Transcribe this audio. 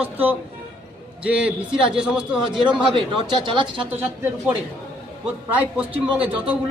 সমস্ত যে ভিসিরা যে সমস্ত যেরমভাবে টর্চার চালাচ্ছে ছাত্রছাত্রীদের উপরে, প্রায় পশ্চিমবঙ্গে যতগুলো।